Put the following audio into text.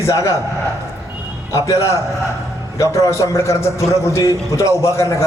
जागा आपल्याला डॉक्टर बाबासाहेब आंबेडकरांचा पूर्णाकृती पुतळा उभा करण्याकरता.